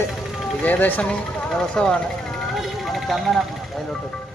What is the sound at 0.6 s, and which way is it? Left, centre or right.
Speech, left.